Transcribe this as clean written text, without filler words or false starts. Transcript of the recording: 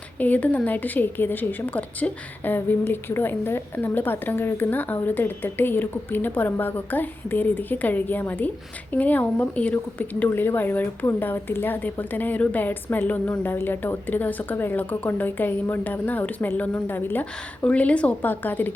ഏത് നന്നായിട്ട് ഷേക്ക് ചെയ്ത ശേഷം കുറച്ച് വിം ലിക്വിഡോ എന്ത് നമ്മൾ പാത്രം കഴുകുന്ന ആ ഒരു ഇതെടുത്തിട്ട് ഈ ഒരു കുപ്പീന്റെ പുറം ഭാഗമൊക്കെ ഇതേ രീതിക്ക് കഴുകിയാൽ മതി. ഇങ്ങനെ ആവുമ്പം ഈ ഒരു കുപ്പിന്റെ ഉള്ളിൽ വഴുവഴുപ്പും ഉണ്ടാവത്തില്ല, അതേപോലെ തന്നെ ഒരു ബാഡ് സ്മെല്ലൊന്നും ഉണ്ടാവില്ല കേട്ടോ. ഒത്തിരി ദിവസമൊക്കെ വെള്ളമൊക്കെ കൊണ്ടുപോയി കഴിയുമ്പോൾ ഉണ്ടാവുന്ന ആ ഒരു സ്മെല്ലൊന്നും ഉണ്ടാവില്ല. ഉള്ളിൽ സോപ്പാക്കാതിരിക്കുക.